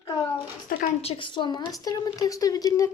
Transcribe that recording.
Стаканчик з фломастерами текстовіддільник.